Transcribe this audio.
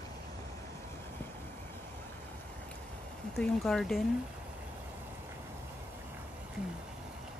Ito yung garden. Ito.